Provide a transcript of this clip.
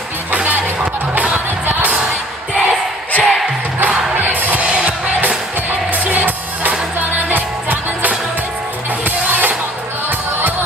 Be dramatic, but I wanna die. This chick got me paying her rent, paying for shit. Diamonds on her neck, diamonds on her wrist, and here I am all alone.